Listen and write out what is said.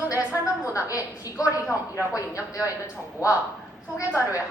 기존의 설명 문항에 귀걸이형이라고 입력되어 있는 정보와 소개 자료에